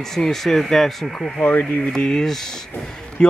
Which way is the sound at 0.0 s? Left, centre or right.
Centre.